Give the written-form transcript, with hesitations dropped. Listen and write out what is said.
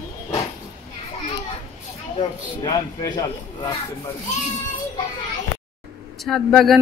ছাদ বাগান।